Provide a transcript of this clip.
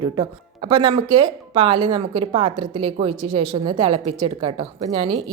കേട്ടോ. അപ്പോൾ നമുക്ക് പാല് നമുക്കൊരു പാത്രത്തിലേക്ക് ഒഴിച്ച ശേഷം ഒന്ന് തിളപ്പിച്ചെടുക്കാം കേട്ടോ. അപ്പോൾ ഞാൻ